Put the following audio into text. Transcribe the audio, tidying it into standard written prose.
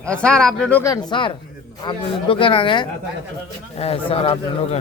Sir আপনি ঢোকেন, sir আপনি ঢোকেন আগে। হ্যাঁ স্যার আপনি ঢোকেন।